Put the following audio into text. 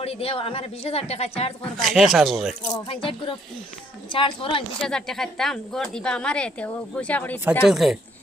দেও আমার 20,000 টাকা চার্জ করবা। খে চার্জ করে? ও পঞ্চায়েত গ্রুপ চার্জ করেন 20,000 টাকা দাম গড় দিবা আমারে, তে ও পয়সা করে। পঞ্চায়েত খে?